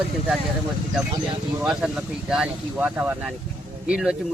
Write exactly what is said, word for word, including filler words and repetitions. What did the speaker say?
వచ్చింది సార్, జ్వరం వచ్చి డబ్బులు ఈ వాసనలకు, ఈ గాలికి, ఈ వాతావరణానికి నీళ్ళు వచ్చి.